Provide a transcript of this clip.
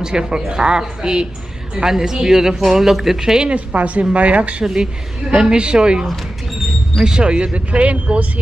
Here for coffee, and it's beautiful. Look, the train is passing by. Actually, let me show you. Let me show you. The train goes here.